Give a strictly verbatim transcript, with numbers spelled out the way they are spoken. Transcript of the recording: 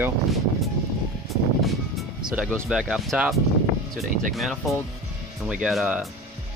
So that goes back up top to the intake manifold, and we got a